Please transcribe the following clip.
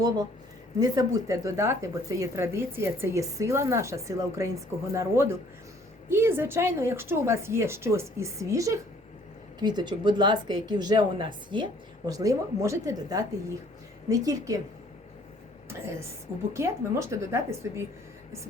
Не забудьте додати, бо це є традиція, це є сила наша, сила українського народу. І, звичайно, якщо у вас є щось із свіжих квіточок, будь ласка, які вже у нас є, можливо, можете додати їх. Не тільки у букет, ви можете додати собі.